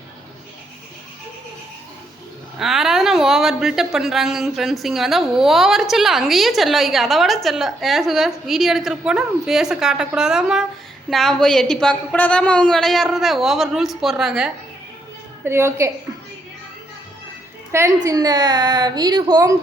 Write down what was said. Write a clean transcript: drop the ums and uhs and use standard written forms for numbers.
Aradhana over build up பண்ணுறாங்கங்க friends. இங்கே வந்தால் over செல்லம், அங்கேயே செல்லம், இங்கே அதை விட செல்லம். ஏ சுகாஸ், வீடியோ எடுக்கிற போனால் பேச காட்டக்கூடாதாம்மா, நான் போய் எட்டி பார்க்கக்கூடாதாம்மா, அவங்க விளையாடுறத ஓவர் ரூல்ஸ் போடுறாங்க. சரி, ஓகே ஃப்ரெண்ட்ஸ், இந்த வீடு ஹோம்.